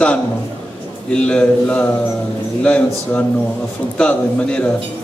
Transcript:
Quest'anno i Lions hanno affrontato in maniera